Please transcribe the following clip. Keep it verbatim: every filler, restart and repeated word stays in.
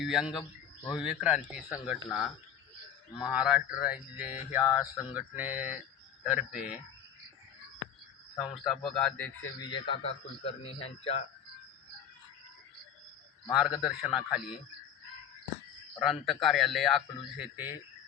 दिव्यांग भव्य क्रांती संघटना महाराष्ट्र राज्य ह्या संघटनेतर्फे संस्थापक अध्यक्ष विजयकाका कुलकर्णी यांच्या मार्गदर्शनाखाली प्रांत कार्यालय अकलूज येथे.